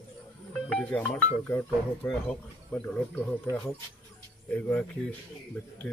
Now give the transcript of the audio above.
গতিকে আমাৰ চৰকাৰৰ তৰফৰ পৰাই হওক বা দলৰ তৰফৰ পৰাই হওক, এইগৰাকী ব্যক্তিৰ।